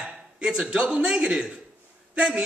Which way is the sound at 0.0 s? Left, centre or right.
Centre.